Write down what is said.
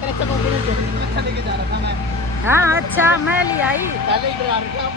अच्छा कोकोनट अच्छा लेके जा रहा था मैं। हाँ अच्छा, मैं ले आई। पहले ही डरा रहा था।